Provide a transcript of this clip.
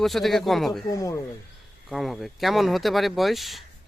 বছর থেকে কম হবে। কম হবে ভাই। কম হবে। কেমন হতে পারে বয়স?